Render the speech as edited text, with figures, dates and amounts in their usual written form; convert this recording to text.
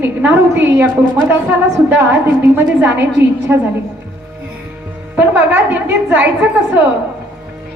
निघणार होती. या कुर्मदासाला सुद्धा दिंडीमध्ये जाण्याची इच्छा झाली, पण बघा दिंडीत जायचं कसं?